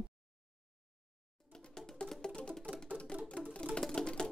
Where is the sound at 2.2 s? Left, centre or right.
Left.